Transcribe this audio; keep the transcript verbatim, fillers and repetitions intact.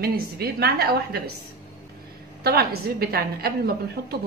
من الزبيب، معلقه واحدة بس. طبعا الزبيب بتاعنا قبل ما بنحطه.